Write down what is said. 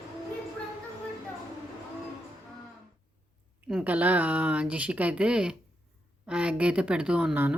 ఇంకలా జిషికి అయితే ఎగ్ అయితే పెడుతూ ఉన్నాను.